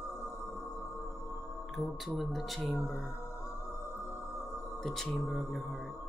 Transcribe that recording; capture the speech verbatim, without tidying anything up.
Go to in the chamber, the chamber of your heart.